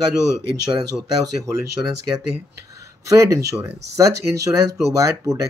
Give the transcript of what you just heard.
का जो इंश्योरेंस होता है उसे हुल इंश्योरेंस कहते हैं। Freight insurance, such insurance provide protection।